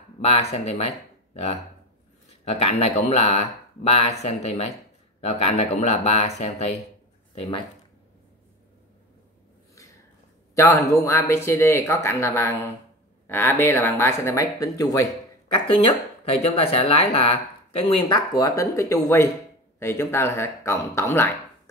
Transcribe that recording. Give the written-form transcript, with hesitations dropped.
3 cm. Rồi. Rồi cạnh này cũng là 3 cm. Rồi cạnh này cũng là 3 cm. Cho hình vuông ABCD có cạnh là bằng AB là bằng 3 cm, tính chu vi. Cách thứ nhất thì chúng ta sẽ lấy là cái nguyên tắc của tính cái chu vi thì chúng ta sẽ cộng tổng lại.